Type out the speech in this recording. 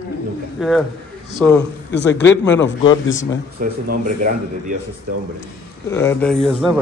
Nunca. Yeah. So he's a great man of God, this man. So es un hombre grande de Dios este hombre. And he has never